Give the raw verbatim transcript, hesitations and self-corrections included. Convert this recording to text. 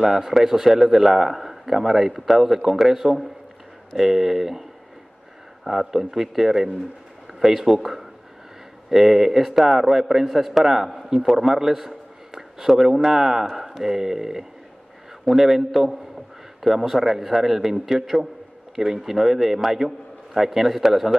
Las redes sociales de la Cámara de Diputados del Congreso, eh, en Twitter, en Facebook. Eh, esta rueda de prensa es para informarles sobre una, eh, un evento que vamos a realizar el veintiocho y veintinueve de mayo aquí en las instalaciones de